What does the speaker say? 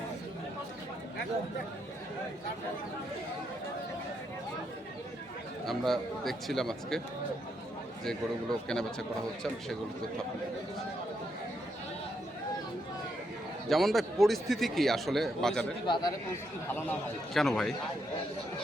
আমরা দেখছিলাম আজকে যে গরুগুলো কেনাবেচা করা হচ্ছে, আমরা সেগুলো তথ্য আপনাদের দিচ্ছি। যেমন ভাই, পরিস্থিতি কি আসলে বাজারে? বাজারে পরিস্থিতি ভালো না ভাই। কেন ভাই?